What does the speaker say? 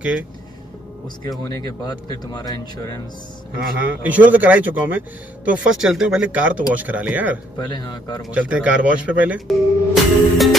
उसके होने के बाद फिर तुम्हारा इंश्योरेंस। हाँ, इंश्योरेंस तो करा ही चुका हूँ मैं। तो फर्स्ट चलते हैं, पहले कार तो वॉश करा ले यार। पहले हाँ, कार वॉश। चलते हैं कार वॉश पे पहले।